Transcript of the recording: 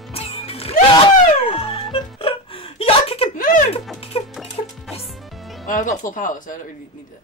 No! Yeah, kick him! No! Kick him, kick him, kick him. Yes. Well, I've got full power, so I don't really need it.